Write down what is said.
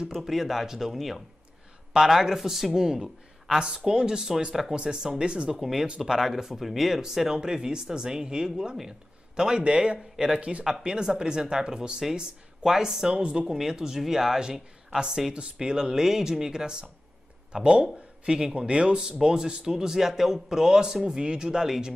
De propriedade da União. Parágrafo 2º. As condições para a concessão desses documentos do parágrafo 1º serão previstas em regulamento. Então a ideia era aqui apenas apresentar para vocês quais são os documentos de viagem aceitos pela Lei de Imigração. Tá bom? Fiquem com Deus, bons estudos e até o próximo vídeo da Lei de